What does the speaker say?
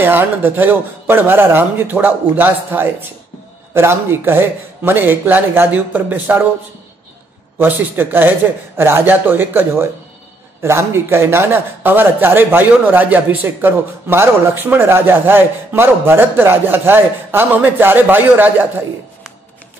આનંદ થયો, પણ મારા રામજી થોડા ઉદાસ થાય છે. રામજી કહે, મને એકલાને ગાદી ઉપર બેસાડવો છે. વશિષ્ઠ કહે છે, રાજા તો એક જ હોય. રામજી કહે, ના ના, અમારા ચારેય ભાઈઓનો રાજ્યાભિષેક કરો. મારો લક્ષ્મણ રાજા થાય, મારો ભરત રાજા થાય, આમ અમે ચારે ભાઈઓ રાજા થઈએ.